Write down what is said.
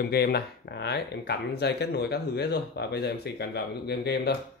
Game này. Đấy, em cắm dây kết nối các thứ hết rồi và bây giờ em chỉ cần vào ứng dụng game game thôi.